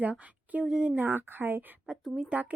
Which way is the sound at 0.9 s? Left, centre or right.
Right.